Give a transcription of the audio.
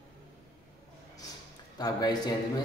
तो आप guys channel में।